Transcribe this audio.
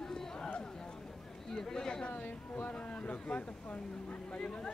Y después ya deben jugar los patos con Bariloche.